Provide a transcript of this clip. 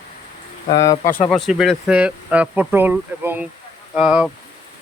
পাশাপাশি বেড়েছে পটল এবং।